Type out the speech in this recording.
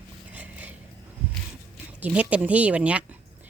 กินให้เต็มที่วันเนี้ย